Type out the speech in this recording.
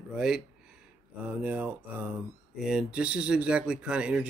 Right? And this is exactly kind of energy.